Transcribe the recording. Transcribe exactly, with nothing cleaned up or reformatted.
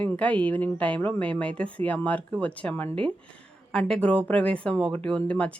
ఇంకా ఈవినింగ్ టైంలో మేమైతే సిఎంఆర్కి వచ్చామండి. అంటే గృహప్రవేశం ఒకటి ఉంది మా.